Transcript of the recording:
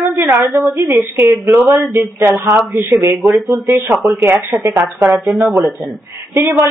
প্রধানমন্ত্রী নরেন্দ্র মোদী দেশকে global digital hub হিসেবে গড়ে তুলতে সকলকে একসাথে কাজ করার জন্য বলেছেন। তিনি বলেন,